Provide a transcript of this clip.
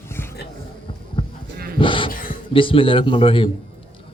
বিসমিল্লাহির রহমানির রহিম।